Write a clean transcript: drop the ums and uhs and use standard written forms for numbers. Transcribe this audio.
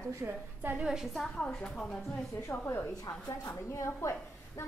就是在6月13号的时候呢，中乐学社会有一场专场的音乐会。那。